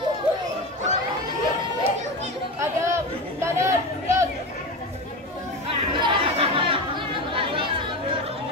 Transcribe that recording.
Hadap kanan, gerak.